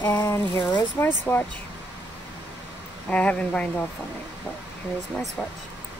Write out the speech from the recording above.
And here is my swatch. I haven't bind off on it, but here's my swatch.